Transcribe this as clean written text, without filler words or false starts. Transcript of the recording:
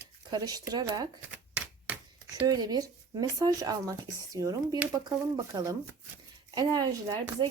Karıştırarak şöyle bir mesaj almak istiyorum. Bir bakalım bakalım. Enerjiler bize.